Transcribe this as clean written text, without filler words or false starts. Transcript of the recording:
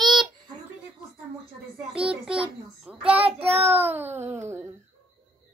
A Ruby le gusta mucho desde hace 3 años.